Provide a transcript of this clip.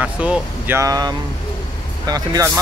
Masuk jam 8.30 malam.